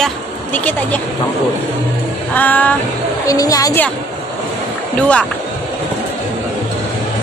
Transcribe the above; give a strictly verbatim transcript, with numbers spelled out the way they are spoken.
Ya, dikit aja. Campur. Uh, ininya aja. Dua.